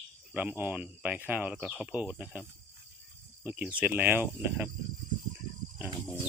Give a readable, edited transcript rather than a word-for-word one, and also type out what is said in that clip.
รำอ่อนปลายข้าวแล้วก็ข้าวโพดนะครับ เมื่อกินเสร็จแล้วนะครับ หมู